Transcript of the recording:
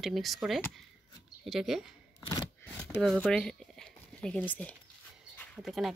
Mix করে এটাকে এভাবে করে রেখে দিচ্ছি। দেখেন।